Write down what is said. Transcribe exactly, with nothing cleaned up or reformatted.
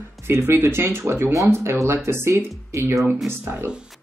Feel free to change what you want. I would like to see it in your own style.